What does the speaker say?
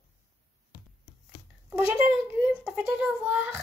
Manger des légumes, t'as fait tes devoirs.